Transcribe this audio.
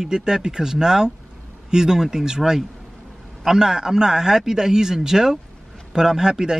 He did that because now he's doing things right. I'm not happy that he's in jail, but I'm happy that